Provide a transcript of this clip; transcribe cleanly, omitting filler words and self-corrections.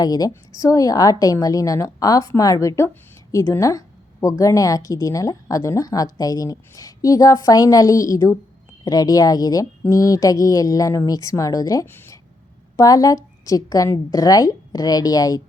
ಆಗಿದೆ. ಸೊ ಆ ಟೈಮಲ್ಲಿ ನಾನು ಆಫ್ ಮಾಡಿಬಿಟ್ಟು ಇದನ್ನು ಒಗ್ಗರಣೆ ಹಾಕಿದ್ದೀನಲ್ಲ, ಅದನ್ನು ಹಾಕ್ತಾಯಿದ್ದೀನಿ. ಈಗ ಫೈನಲಿ ಇದು ರೆಡಿಯಾಗಿದೆ. ನೀಟಾಗಿ ಎಲ್ಲನೂ ಮಿಕ್ಸ್ ಮಾಡಿದ್ರೆ ಪಾಲಕ್ chicken dry ready ಆಯಿತು.